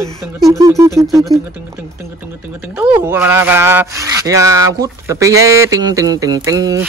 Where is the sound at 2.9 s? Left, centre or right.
Centre.